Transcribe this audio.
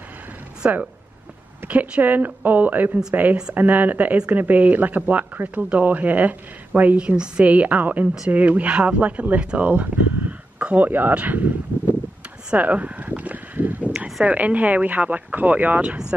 So the kitchen, all open space, and then there is going to be like a black Crittall door here where you can see out into, we have like a little courtyard. So in here we have like a courtyard.